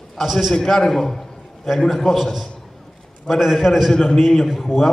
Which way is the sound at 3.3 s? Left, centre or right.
Centre.